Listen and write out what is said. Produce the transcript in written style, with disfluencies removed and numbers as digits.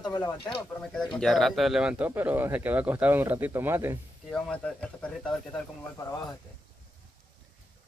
Me levanté, pero me quedé acostado. Ya rato se levantó, pero se quedó acostado un ratito más. Que íbamos a esta perrita a ver qué tal, cómo va para abajo este.